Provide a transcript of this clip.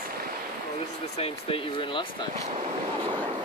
Well, this is the same state you were in last time.